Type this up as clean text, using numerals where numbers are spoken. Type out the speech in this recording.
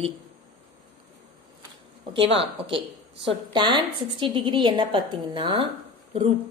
ஓகேவா? Okay. So tan 60 degree என்ன பார்த்தீங்கன்னா ரூட்.